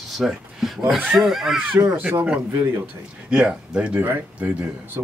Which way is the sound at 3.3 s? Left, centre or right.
Centre.